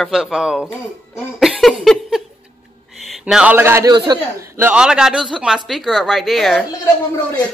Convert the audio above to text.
Her flip phone. Now all I got to do is hook. Look, all I got to do is hook my speaker up right there. Look at that woman over there.